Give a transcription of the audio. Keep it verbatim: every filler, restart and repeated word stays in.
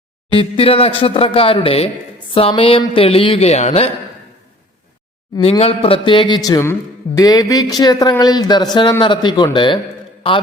ചിത്തിര നക്ഷത്രക്കാരുടെ സമയം തെളിയുകയാണ്. നിങ്ങൾ പ്രത്യേകിച്ചും ദേവീക്ഷേത്രങ്ങളിൽ ദർശനം നടത്തിക്കൊണ്ട്.